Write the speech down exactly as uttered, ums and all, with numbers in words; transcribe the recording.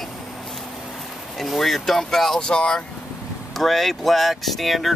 And where your dump valves are, gray, black, standard.